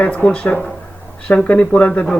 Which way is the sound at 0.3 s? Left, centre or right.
Left.